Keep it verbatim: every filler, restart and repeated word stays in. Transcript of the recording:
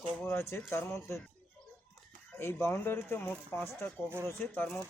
কবর আছে, তার মধ্যে এই বাউন্ডারিতে মোট পাঁচটা কবর আছে, তার মধ্যে।